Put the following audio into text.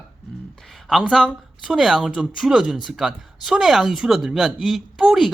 항상 순의 양을 좀 줄여주는 습관. 순의 양이 줄어들면 이 뿌리가